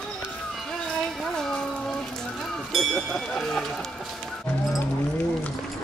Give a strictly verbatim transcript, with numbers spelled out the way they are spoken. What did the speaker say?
Hi, hello.